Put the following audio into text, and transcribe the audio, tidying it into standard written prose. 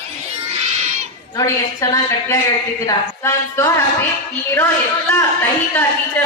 ನೋಡಿ, ಎಷ್ಟ್ ಚೆನ್ನಾಗಿ ಗಟ್ಟಿಯಾಗಿ ಹೇಳ್ತಿದ್ದೀರಾ. I am so happy. ಇಲ್ಲಿರೋ ಎಲ್ಲ ದೈಹಿಕ ಟೀಚರ್.